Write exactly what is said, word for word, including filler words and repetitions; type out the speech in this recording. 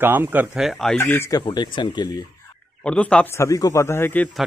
काम करता है आई वी एच का प्रोटेक्शन के लिए। और दोस्त आप सभी को पता है कि।